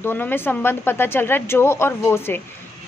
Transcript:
दोनों में संबंध पता चल रहा है जो और वो से।